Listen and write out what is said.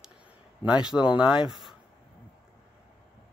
Nice little knife.